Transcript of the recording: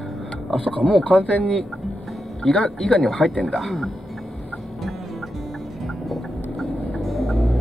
あ、そっか、もう完全に伊賀には入ってんだ。うん。